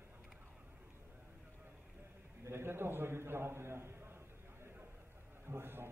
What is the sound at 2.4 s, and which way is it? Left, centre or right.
A man's voice, right.